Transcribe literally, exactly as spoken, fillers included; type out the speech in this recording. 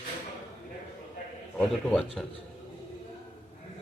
আমার দুটো বাচ্চা আছে।